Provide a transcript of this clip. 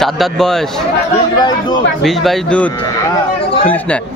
চার দাঁত বয়স, 20-22 দুধ। খুলিস না।